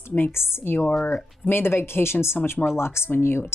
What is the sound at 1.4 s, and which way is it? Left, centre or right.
A woman's voice, left.